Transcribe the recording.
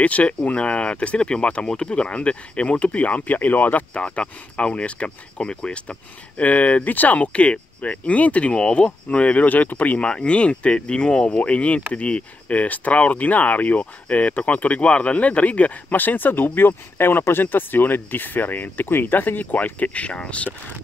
Invece una testina piombata molto più grande e molto più ampia, e l'ho adattata a un'esca come questa. Diciamo che niente di nuovo, ve l'ho già detto prima, niente di nuovo e niente di straordinario per quanto riguarda il Ned Rig, ma senza dubbio è una presentazione differente, quindi dategli qualche chance.